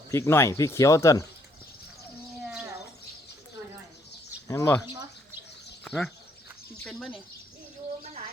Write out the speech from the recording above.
พริกหน่อยพริกเขียวต้น เห็นบ่ ฮะ กินเป็นบ่นี่